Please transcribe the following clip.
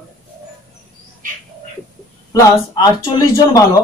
Plus 48 জন বালক।